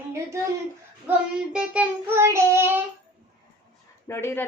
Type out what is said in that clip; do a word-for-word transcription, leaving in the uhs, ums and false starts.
ಗೊಂಬೆ ತಂದ್ಕೊಡೆ. ನೋಡಿದ್ರಲ್ಲ.